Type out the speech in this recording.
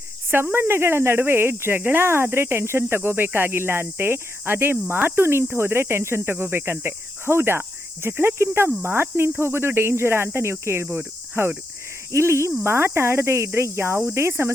ಸಂಬಂಧಗಳ ನಡುವೆ ಜಗಳ ಆದ್ರೆ ಟೆನ್ಷನ್ ತಗೋಬೇಕಾಗಿಲ್ಲ ಅಂತೆ, ಅದೇ ಮಾತು ನಿಂತು ಹೋದ್ರೆ ಟೆನ್ಷನ್ ತಗೋಬೇಕಂತೆ. ಹೌದಾ? ಜಗಳಕ್ಕಿಂತ ಮಾತು ನಿಂತು ಹೋಗೋದು ಡೇಂಜರಾ ಅಂತ ನೀವು ಕೇಳ್ಬೋದು. ಹೌದು, ಇಲ್ಲಿ ಮಾತಾಡದೇ ಇದ್ರೆ ಯಾವುದೇ ಸಮಸ್ಯೆ.